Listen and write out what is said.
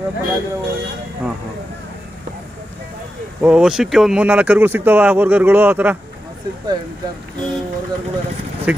ಹಾಂ ಹಾಂ. ವರ್ಷಕ್ಕೆ ಒಂದು 3-4 ಕರುಗಳು ಸಿಗ್ತಾವ, ಹೊರ್ಗರುಗಳು ಆ ಥರ? ಸಿಗ್ತವೆ, ಹೊರ್ಗರುಗಳು ಎಲ್ಲ.